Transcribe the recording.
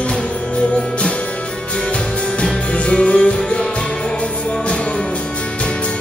Que je regarde enfin.